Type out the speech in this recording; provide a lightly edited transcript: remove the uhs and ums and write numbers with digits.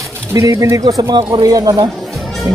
Binibili ko sa mga Korean ano.